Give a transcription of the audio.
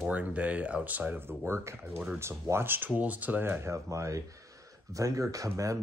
Boring day outside of the work. I ordered some watch tools today. I have my Wenger